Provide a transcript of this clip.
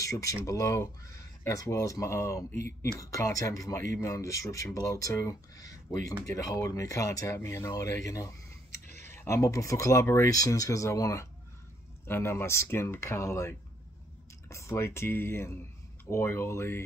Description below, as well as my you can contact me for my email in the description below too, where you can get a hold of me, contact me and all that, you know. I'm open for collaborations because I want to, I know my skin kind of like flaky and oily.